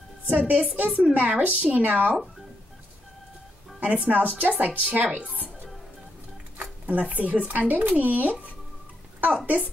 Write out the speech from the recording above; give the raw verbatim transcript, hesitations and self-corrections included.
So this is maraschino, and it smells just like cherries. And let's see who's underneath. Oh, this